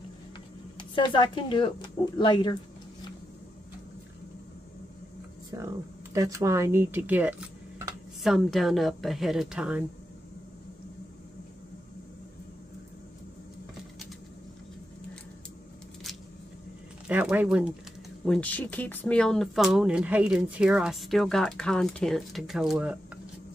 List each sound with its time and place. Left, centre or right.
0.7 s speech: centre
5.5 s speech: centre
17.1 s speech: centre